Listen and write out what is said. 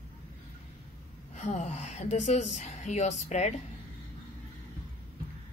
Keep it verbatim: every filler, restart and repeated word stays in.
This is your spread.